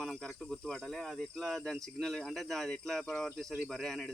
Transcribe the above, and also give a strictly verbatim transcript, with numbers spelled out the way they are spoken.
మనం కరెక్ట్ గుర్తుపట్టాలి. అది ఎట్లా దాని సిగ్నల్ అంటే దా- అది ఎట్లా ప్రవర్తిస్తుంది బర్రె అనేది.